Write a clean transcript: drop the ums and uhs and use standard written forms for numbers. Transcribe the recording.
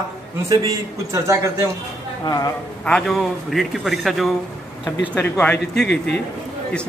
उनसे भी कुछ चर्चा करते हैं। आज जो रीट की परीक्षा जो 26 तारीख को आयोजित की गई थी, इस।